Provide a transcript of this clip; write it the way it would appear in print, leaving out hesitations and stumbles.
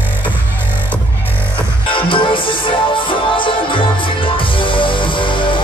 Brace yourself for the grand finale.